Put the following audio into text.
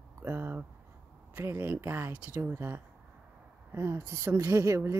Brilliant guy to do that. To somebody who